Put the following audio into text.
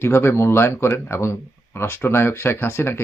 কিভাবে মূল্যায়ন করেন এবং রাষ্ট্রনায়ক শেখ হাসিনাকে